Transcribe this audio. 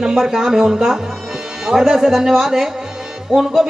Number काम है उनका, हृदय से धन्यवाद है उनको।